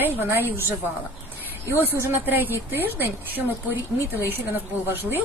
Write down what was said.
Вона їх вживала. І ось уже на третій тиждень, що ми помітили і що для нас було важливо,